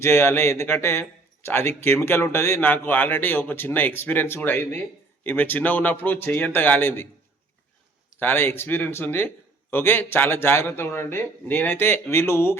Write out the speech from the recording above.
చేయాలి, ఎందుకంటే అది కెమికల్ ఉంటుంది. నాకు ఆల్రెడీ ఒక చిన్న ఎక్స్పీరియన్స్ కూడా అయింది. ఈమె చిన్నగా ఉన్నప్పుడు చెయ్యంత కాలింది, చాలా ఎక్స్పీరియన్స్ ఉంది. ఓకే, చాలా జాగ్రత్తగా ఉండండి. నేనైతే వీళ్ళు.